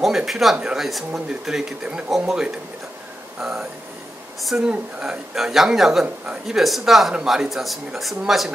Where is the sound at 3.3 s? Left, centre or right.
Centre.